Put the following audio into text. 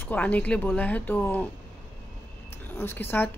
उसको आने के लिए बोला है, तो उसके साथ।